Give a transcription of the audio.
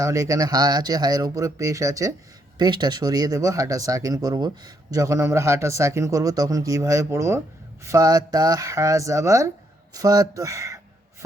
তাহলে এখানে হা আছে, হায়ের উপরে পেশ আছে, পেশটা সরিয়ে দেবো, হাটা সাকিন করব। যখন আমরা হাটা সাকিন করব তখন কিভাবে পড়ব? ফা তা হা জাবার ফাতহ।